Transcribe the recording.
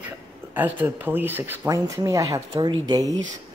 As the police explained to me, I have 30 days.